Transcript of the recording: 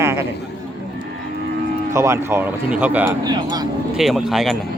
กันเนี่ย เขาว่านเขาแล้วที่นี่เขาก็ เทมาขายกันนะ